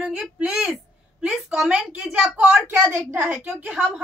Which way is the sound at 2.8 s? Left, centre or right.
Right.